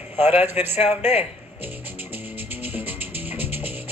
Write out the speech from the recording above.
और आज फिर से हाफ डे।